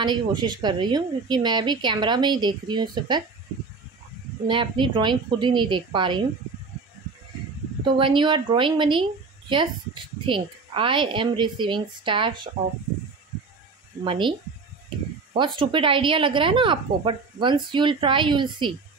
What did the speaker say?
की कोशिश कर रही हूँ क्योंकि मैं भी कैमरा में ही देख रही हूँ इस वक्त, मैं अपनी ड्राइंग खुद ही नहीं देख पा रही हूँ। तो when you are drawing money, just think I am receiving stash of money. बहुत स्टूपिड आइडिया लग रहा है ना आपको, but once you will try you will see.